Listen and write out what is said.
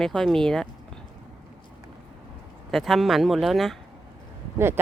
ไม่ค่อยมีแล้ว แต่ทำหมันหมดแล้วนะ เนี่ย